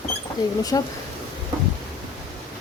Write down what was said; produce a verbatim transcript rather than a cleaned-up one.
তো এগুলো সব।